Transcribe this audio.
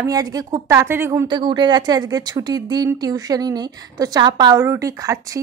আমি আজকে খুব তাড়াতাড়ি ঘুম থেকে উঠে গেছে, আজকে ছুটির দিন, টিউশনই নেই, তো চা পাউরুটি খাচ্ছি।